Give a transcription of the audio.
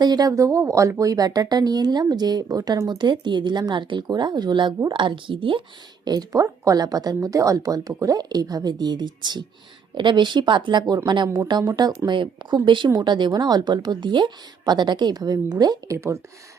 যেটা দেবো, অল্প ওই ব্যাটারটা নিয়ে নিলাম, যে ওটার মধ্যে দিয়ে দিলাম নারকেল কোড়া, ঝোলা গুড় আর ঘি দিয়ে। এরপর কলা পাতার মধ্যে অল্প অল্প করে এইভাবে দিয়ে দিচ্ছি। এটা বেশি পাতলা মানে মোটা মোটা, খুব বেশি মোটা দেবো না, অল্প অল্প দিয়ে পাতাটাকে এইভাবে মুড়ে এরপর।